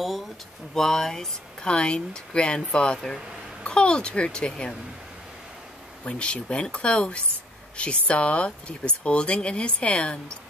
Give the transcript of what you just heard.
Old, wise, kind grandfather called her to him. When she went close, she saw that he was holding in his hand